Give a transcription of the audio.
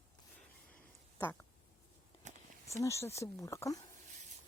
Так, це наша цибулька.